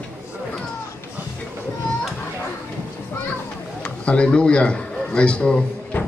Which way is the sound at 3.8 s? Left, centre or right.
Centre.